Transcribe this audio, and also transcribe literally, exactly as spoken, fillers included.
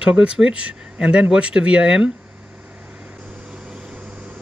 Toggle switch, and then watch the V R M.